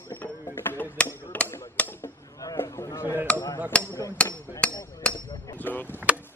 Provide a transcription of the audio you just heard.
Zo.